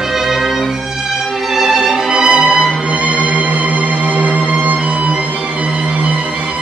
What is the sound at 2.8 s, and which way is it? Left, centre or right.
Music, right.